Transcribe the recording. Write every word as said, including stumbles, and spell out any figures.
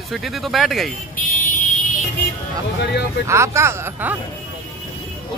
स्वीटी दी तो बैठ गई। आपका हाँ।